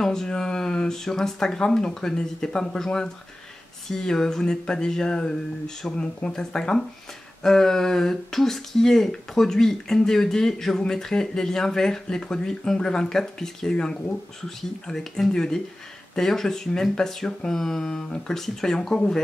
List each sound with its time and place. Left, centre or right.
0.0 s speech: centre